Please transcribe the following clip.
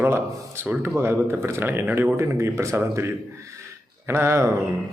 சொல்லலாம், சொல்லிட்டு போக அதை பற்றி பிரச்சனை இல்லை. என்னுடைய ஓட்டு எனக்கு பெருசாக தான் தெரியுது. ஏன்னா.